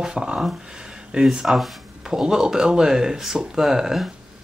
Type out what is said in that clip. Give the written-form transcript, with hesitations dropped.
Far is I've put a little bit of lace up there.